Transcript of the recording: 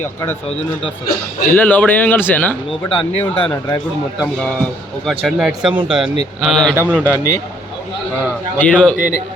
అక్కడ సౌదీ నుండి వస్తుంది అన్న. ఇల్లు లోపల ఏమేమి కలిసానా? లోపల అన్నీ ఉంటాయి అన్న, డ్రై ఫ్రూట్ మొత్తం ఒక 10 ఐటమ్ ఉంటాయి అన్ని, 10 ఐటమ్లు ఉంటాయి అన్ని. మొత్తం తేనె.